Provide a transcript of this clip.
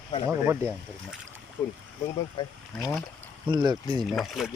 เอาก็บ่แดงตัวนี้ คุณเบิ่งเบิ่งไป อ๋อมันเลิกดีนี่แม่ เลิก